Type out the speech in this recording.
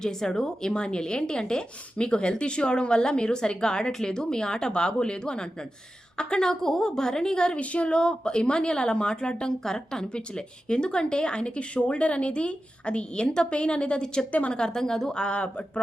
చేశాడు ఇమాన్యుయల్. ఏంటి అంటే మీకు హెల్త్ ఇష్యూ అవడం వల్ల మీరు సరిగ్గా ఆడట్లేదు, మీ ఆట బాగోలేదు అని అంటున్నాడు. అక్కడ నాకు భరణి గారి విషయంలో ఇమాన్యుయల్ అలా మాట్లాడటం కరెక్ట్ అనిపించలే. ఎందుకంటే ఆయనకి షోల్డర్ అనేది అది ఎంత పెయిన్ అనేది అది చెప్తే మనకు అర్థం కాదు. ఆ